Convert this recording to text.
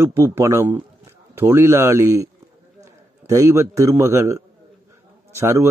கருப்பு பணம், தொழிலாளி, தெய்வ திருமகள், சர்வ.